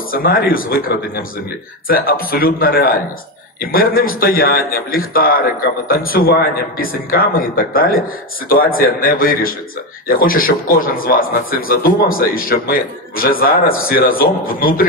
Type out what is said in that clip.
Сценарію з викраденням землі – це абсолютна реальність. І мирним стоянням, ліхтариками, танцюванням, пісеньками і так далі ситуація не вирішиться. Я хочу, щоб кожен з вас над цим задумався і щоб ми вже зараз всі разом внутрішньо.